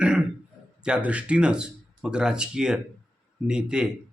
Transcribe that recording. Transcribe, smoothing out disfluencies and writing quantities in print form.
त्या दृष्टीनंच मग राजकीय नेते.